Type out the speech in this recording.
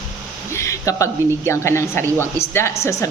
Kapag binigyan ka ng sariwang isda, sasabihin